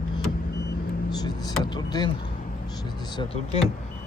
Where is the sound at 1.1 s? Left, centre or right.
Centre.